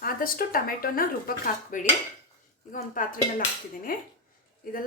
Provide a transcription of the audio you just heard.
ಆದಷ್ಟು ಟೊಮೆಟೊನ ರುಬ್ಬಕ್ಕೆ ಹಾಕಬೇಡಿ. ಈಗ ಒಂದು ಪಾತ್ರೆನಲ್ಲಿ ಹಾಕ್ತಿದ್ದೀನಿ. ಇದೆಲ್ಲ.